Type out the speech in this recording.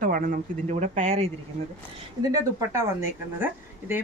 നമുക്ക് ഇതിന്റെ കൂടെ പെയർ ചെയ്തിരിക്കുന്നത്. ഇതിന്റെ ദുപ്പട്ട വന്നേക്കുന്നത് ഇതേ.